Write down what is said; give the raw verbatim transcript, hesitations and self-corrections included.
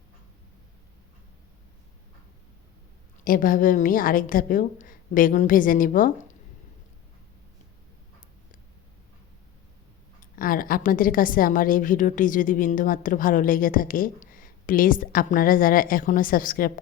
এভাবে আমি আরেক ধাপেও বেগুন ভেজে নিব। আর আপনাদের কাছে আমার এই ভিডিওটি যদি বিন্দুমাত্র ভালো লেগে থাকে, প্লিজ আপনারা যারা এখনও সাবস্ক্রাইব